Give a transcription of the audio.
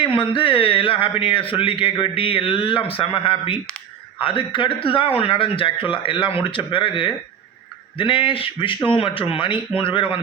வந்து எல்லாம் happy new year சொல்லி கேக் வெட்டி எல்லாம் செம ஹாப்பி. அதுக்கடுத்து தான் ஒன்று நடந்துச்சு. ஆக்சுவலாக எல்லாம் முடித்த பிறகு தினேஷ், விஷ்ணு மற்றும் மணி 3 பேர் உட்காந்து.